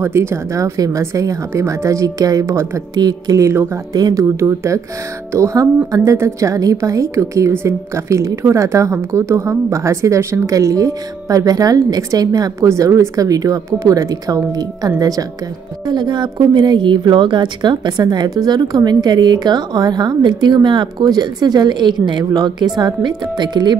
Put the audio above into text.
बहुत ही ज़्यादा फेमस है। यहाँ पे माता जी का बहुत भक्ति के लिए लोग आते हैं दूर दूर तक। तो हम अंदर तक जा नहीं पाए क्योंकि उस दिन काफ़ी लेट हो रहा था हमको, तो हम बाहर से दर्शन कर लिए। पर बहरहाल नेक्स्ट टाइम मैं आपको ज़रूर इसका वीडियो आपको पूरा दिखाऊंगी अंदर जाकर। अच्छा लगा आपको मेरा ये व्लॉग आज का, पसंद आया तो ज़रूर कमेंट करिएगा। और हाँ, मिलती हूँ मैं आपको जल्द से जल्द एक नए व्लॉग के साथ में। तब तक के लिए।